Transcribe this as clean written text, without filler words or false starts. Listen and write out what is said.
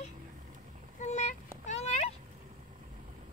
ขึ้นมานะ